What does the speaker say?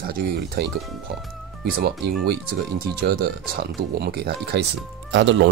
它就会 return 一个5哈。为什么？因为这个 integer 的长度，我们给它一开始它的容。